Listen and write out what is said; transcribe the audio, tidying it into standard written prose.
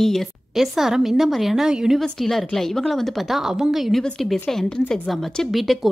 SRM இந்த மாதிரியான யூனிவர்சிட்டிலாம் இருக்குல்ல, இவங்களை வந்து பார்த்தா அவங்க யூனிவர்சிட்டி பேஸில் என்ட்ரன்ஸ் எக்ஸாம் வச்சு பிடெக்.